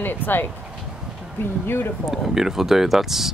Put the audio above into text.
And it's like beautiful. Beautiful day. That's